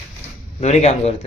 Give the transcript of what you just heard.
दोन्ही काम करतोय.